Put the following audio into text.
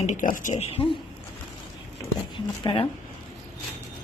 হ্যান্ডিক্রাফটের। হ্যাঁ, দেখেন আপনারা।